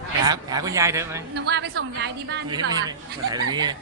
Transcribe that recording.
ไปหาคุณยายเถอะไหม หนูว่าไปส่งยายที่บ้านดีกว่า ไม่ไม่ไม่ถ่ายตรงนี้。